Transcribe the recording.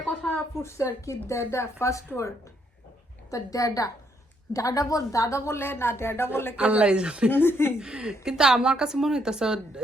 কথা ফুটছে আর কি, ড্যাডা ফার্স্ট ওয়ার্ড। তা ড্যাডা, দাদা বল, দাদা বলে না ড্যাডা বলে কে? আল্লাহ জানে। কিন্তু আমার কাছে মনে হইতেছে।